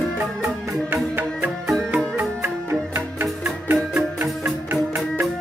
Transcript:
(no speech)